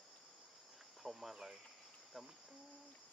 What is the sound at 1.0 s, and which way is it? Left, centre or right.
Speech, centre.